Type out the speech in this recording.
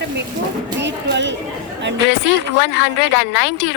మీకు B12 and Received 190.